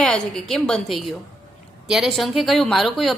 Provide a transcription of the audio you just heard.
છે કે કેમ બંધ થઈ ગયો? ત્યારે શંખે કહ્યું, મારો કોઈ